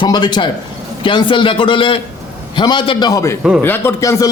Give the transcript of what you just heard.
সাংবাদিক সাহেব, cancel record হলে হেমায়েতেরটা হবে, রেকর্ড ক্যান্সেল।